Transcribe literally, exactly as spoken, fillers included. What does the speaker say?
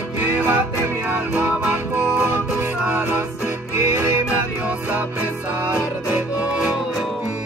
Llévate mi alma bajo tus alas y dime adiós a pesar de todo.